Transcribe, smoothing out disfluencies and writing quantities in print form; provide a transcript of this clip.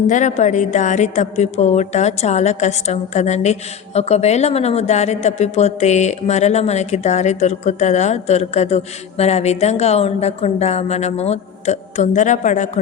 తొందరపడి దారి తప్పిపోవుట చాలా కష్టం కదండి. ఒకవేళ మనము దారి తప్పిపోతే మరల మనకి దారి దొరుకుతుందా? దొరకదు. మరి ఆ విధంగా ఉండకుండా మనము తొందరపడకుండా.